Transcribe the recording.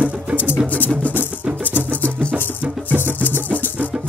(no speech)